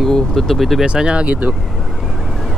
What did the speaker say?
Tutup itu biasanya gitu.